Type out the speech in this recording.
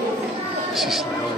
She's loud.